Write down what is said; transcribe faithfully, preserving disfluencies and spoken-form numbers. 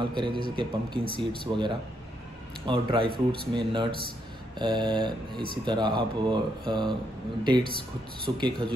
करें, जैसे कि पम्पकिन सीड्स वगैरह, और ड्राई फ्रूट्स में नट्स, इसी तरह आप डेट्स, सूखे खजूर।